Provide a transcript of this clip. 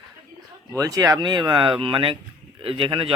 বলছি আপনি মানে যেখানে।